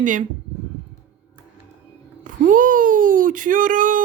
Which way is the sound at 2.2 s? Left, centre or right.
Right.